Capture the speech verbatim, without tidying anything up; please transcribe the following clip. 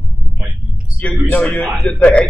Like You no, you the, the